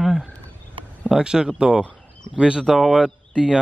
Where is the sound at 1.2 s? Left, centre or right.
Right.